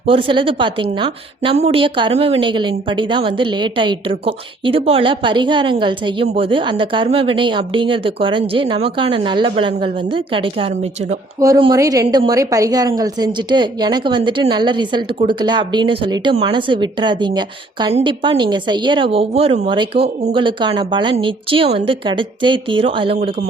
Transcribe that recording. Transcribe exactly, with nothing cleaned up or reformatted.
ஒரு சிலது பார்த்திங்கன்னா நம்முடைய கர்ம வினைகளின் படி தான் வந்து லேட் ஆகிட்டு இருக்கும். இது போல் பரிகாரங்கள் செய்யும்போது அந்த கர்ம வினை அப்படிங்கிறது குறைஞ்சு நமக்கான நல்ல பலன்கள் வந்து கிடைக்க ஆரம்பிச்சிடும். ஒரு முறை ரெண்டு முறை பரிகாரங்கள் செஞ்சுட்டு எனக்கு வந்துட்டு நல்ல ரிசல்ட் கொடுக்கல அப்படின்னு சொல்லிட்டு மனசு விட்டுறாதீங்க. கண்டிப்பாக நீங்கள் செய்யற ஒவ்வொரு முறைக்கும் உங்களுக்கான பலன் நிச்சயம் வந்து கிடைச்சே தீரும். அதில் உங்களுக்கு.